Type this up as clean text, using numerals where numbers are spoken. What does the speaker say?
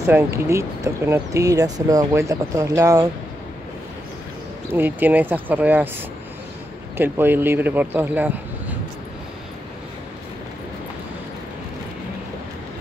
Tranquilito, que no tira, solo da vuelta para todos lados. Y tiene estas correas que él puede ir libre por todos lados.